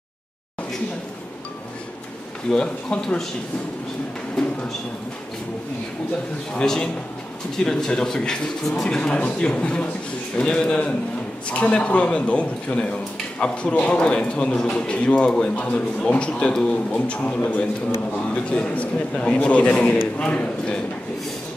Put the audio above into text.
이거요? Control C. Control C. 대신 PuTTY를 재접속해야 돼요. PuTTY를 하나 더 띄워. 왜냐면은 scanf로 하면 너무 불편해요. 앞으로 하고 엔터 누르고 뒤로 하고 엔터 누르고 멈출 때도 멈춤 누르고 엔터 누르고 이렇게 번거로워서. 기다리게. 네.